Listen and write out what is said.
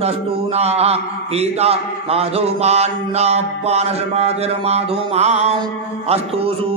अस्तु नः पिता मधुमान्नपानस्पतिर्मधुमां अस्तु।